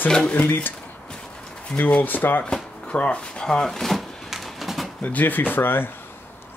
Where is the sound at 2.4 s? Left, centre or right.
Left; by 4.1 s centre.